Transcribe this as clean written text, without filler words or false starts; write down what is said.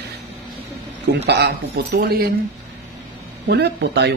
Kung paa ang puputulin, wala po tayong